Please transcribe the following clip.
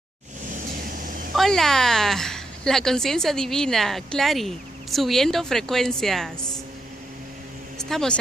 Hola, la conciencia divina, Clary, subiendo frecuencias. Estamos